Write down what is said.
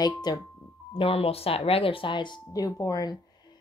Make the normal size, regular size newborn.